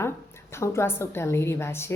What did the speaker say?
ဖောင်းကြွစုတ်တံလေးတွေပါရှင်။